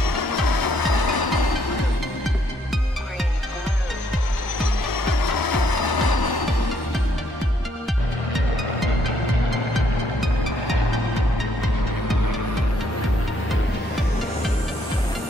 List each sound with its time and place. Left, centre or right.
0.0 s music: left
4.8 s music: left